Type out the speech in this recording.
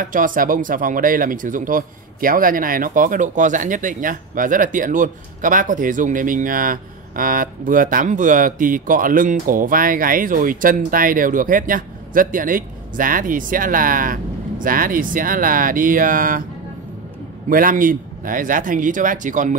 Cho xà bông xà phòng vào đây là mình sử dụng thôi. Kéo ra như này nó có cái độ co giãn nhất định nhá, và rất là tiện luôn. Các bác có thể dùng để mình vừa tắm vừa kỳ cọ lưng, cổ vai, gáy rồi chân tay đều được hết nhá. Rất tiện ích. Giá thì sẽ là đi 15.000. Đấy, giá thanh lý cho bác chỉ còn.